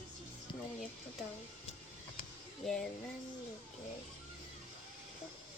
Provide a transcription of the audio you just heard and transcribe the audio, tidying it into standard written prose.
너무 예쁘다. 얘는 여기.